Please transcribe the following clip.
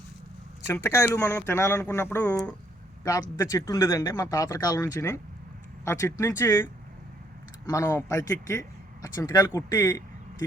చింతకాయలు మనం తినాలనుకున్నప్పుడు పెద్ద చెట్టు ఉండేదండి మా తాతల కాలం నుంచి. ఆ చెట్టు నుంచి మనం పైకెక్కి ఆ చింతకాయలు కొట్టి.